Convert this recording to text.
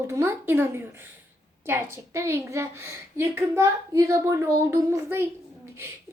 Olduğuna inanıyoruz. Gerçekten en güzel. Yakında 100 abone olduğumuzda.